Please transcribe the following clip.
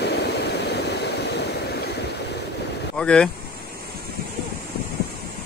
Oke.